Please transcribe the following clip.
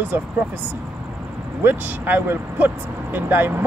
Of prophecy, which I will put in thy